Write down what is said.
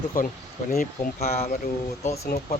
ทุกคนวันนี้ผมพามาดูโต๊ะสนุกพ่อ